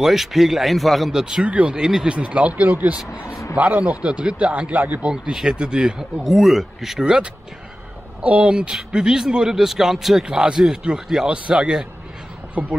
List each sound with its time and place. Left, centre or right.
0.0 s speech: centre
1.2 s speech: centre
5.1 s speech: centre